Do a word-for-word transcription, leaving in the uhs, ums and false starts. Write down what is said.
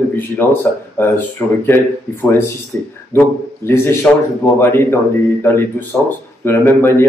De vigilance euh, sur lequel il faut insister. Donc les échanges doivent aller dans les, dans les deux sens, de la même manière.